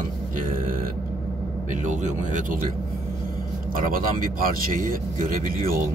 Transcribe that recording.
Belli oluyor mu? Evet, oluyor. Arabadan bir parçayı görebiliyor olmak.